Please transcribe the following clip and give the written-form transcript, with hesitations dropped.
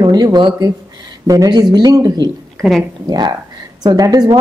Only work if the energy is willing to heal. Correct. Yeah. So that is what.